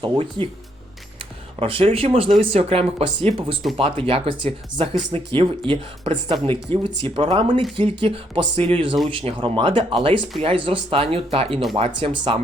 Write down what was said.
Їх. Розширюючи можливості окремих осіб виступати в якості захисників і представників, ці програми не тільки посилюють залучення громади, але й сприяють зростанню та інноваціям саме.